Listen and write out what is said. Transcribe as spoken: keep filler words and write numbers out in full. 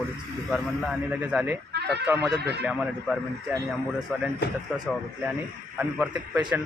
Police डिपार्टमेंटला आणि लगेच आले. तत्काळ मदत भेटली आम्हाला डिपार्टमेंटची आणि ॲम्ब्युलन्सवाल्यांची तत्काळ सेवा भेटली आणि आम्ही प्रत्येक पेशंट.